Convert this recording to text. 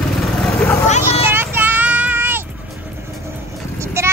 いってらっしゃい。いってら。